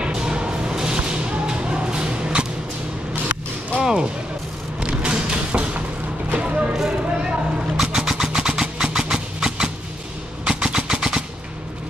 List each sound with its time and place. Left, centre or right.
0.0 s music: right
3.8 s music: right
4.7 s a sound: right
6.3 s music: right
6.7 s vehicle: centre